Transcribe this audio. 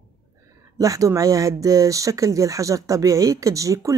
لاحظوا معايا هاد الشكل ديال الحجر الطبيعي، كتجي كل.